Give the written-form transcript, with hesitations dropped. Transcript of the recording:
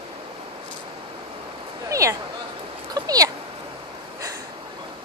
Come here. Come here.